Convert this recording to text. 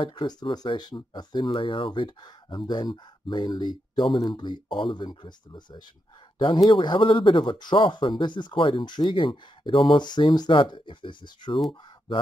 Crystallization, a thin layer of it, and then mainly dominantly olivine crystallization. Down here we have a little bit of a trough, and this is quite intriguing. It almost seems that, if this is true,